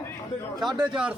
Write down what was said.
450।